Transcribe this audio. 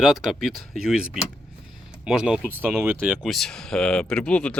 Зарядка під USB. Можна отут встановити якусь приблуду для.